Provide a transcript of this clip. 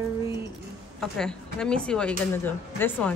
Okay, let me see what you're gonna do. This one.